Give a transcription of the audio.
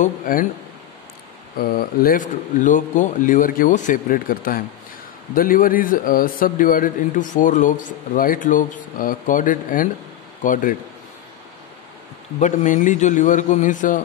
Lobe and left lobe को liver के वो सेपरेट करता है। The liver is sub divided into four lobes, right lobes, caudate and quadrate. But mainly जो liver को means.